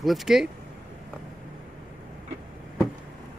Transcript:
Lift gate.